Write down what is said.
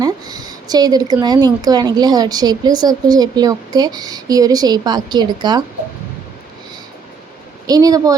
ചെയ്തെടുക്കുന്നത്. നിങ്ങൾക്ക് വേണമെങ്കിൽ ഹേർട്ട് ഷേപ്പിൽ, സർക്കിൾ ഷേപ്പിലൊക്കെ ഈ ഒരു ഷേപ്പ് ആക്കിയെടുക്കാം. ഇനി ഇതുപോലെ.